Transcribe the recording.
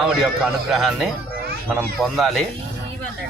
రాముడి యొక్క అనుగ్రహాన్ని మనం పొందాలి.